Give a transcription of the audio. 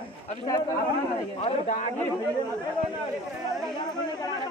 अभी।